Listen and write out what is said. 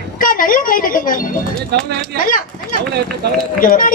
அக்கா நல்லா கை தட்டுங்க. நல்லா. இங்க.